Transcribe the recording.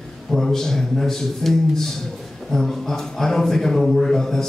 Or I wish I had nicer things. I don't think I'm going to worry about that.